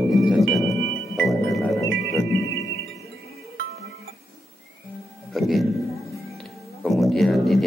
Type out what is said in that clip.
Saja pewarna larang. Oke. Kemudian ini.